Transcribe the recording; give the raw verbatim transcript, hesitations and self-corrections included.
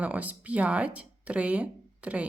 Ось п'ять, три, три.